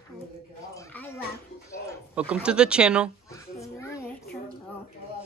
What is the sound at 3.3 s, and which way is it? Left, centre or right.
Babbling, centre.